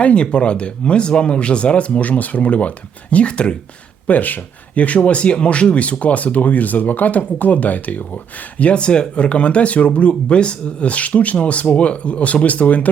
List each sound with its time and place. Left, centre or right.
0.0 s speech: left
4.0 s speech: left
8.7 s speech: left